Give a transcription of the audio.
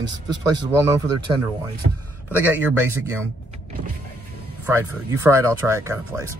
This place is well known for their tenderloins, but they got your basic, fried food. You fry it, I'll try it kind of place.